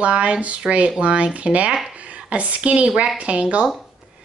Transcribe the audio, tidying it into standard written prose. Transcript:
Line, straight line, connect. A skinny rectangle.